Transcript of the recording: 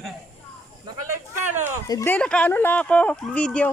Naka-live ka, no? Hindi, nakaano lang ako. Video.